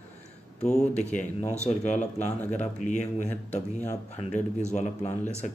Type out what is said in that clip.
तो देखिए 900 रुपये वाला प्लान अगर आप लिए हुए हैं तभी आप 100 रुपीज़ वाला प्लान ले सकते।